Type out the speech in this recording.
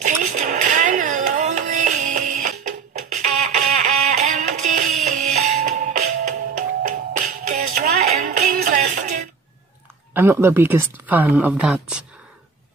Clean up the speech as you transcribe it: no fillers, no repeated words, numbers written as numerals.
Tasting kinda lonely, empty. There's rotten things left in. I'm not the biggest fan of that.